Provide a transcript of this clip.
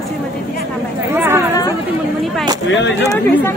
Shrimati Trishna Payeng. Shrimati Munmuni Payeng.